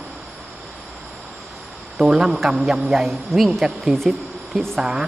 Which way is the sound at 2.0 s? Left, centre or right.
Centre.